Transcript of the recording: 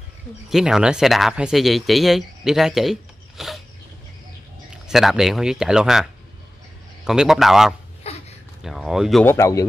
Chiếc nào nữa, xe đạp hay xe gì chỉ đi, đi ra chỉ. Xe đạp điện không biết chạy luôn ha. Con biết bóp đầu không? Rồi vô bóp đầu dữ.